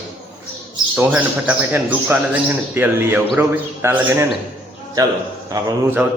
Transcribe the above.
તો હે ને ફટાફટ હે ને દુકાને જઈને હે ને તેલ લઈ આવું, બરોબર? ત્યાં લગન હે ને ચાલો આપણે હું જાઉં.